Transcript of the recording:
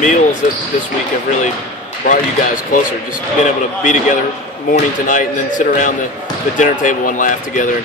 Meals this week have really brought you guys closer, just being able to be together morning to night and then sit around the dinner table and laugh together.